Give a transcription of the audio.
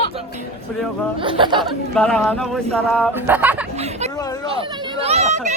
프리어가 나랑 안 하고 사람. 일로 와, 일로 와, 일로 와.